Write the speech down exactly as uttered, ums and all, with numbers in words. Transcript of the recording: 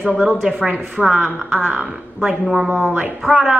It's a little different from um, like normal like Prada.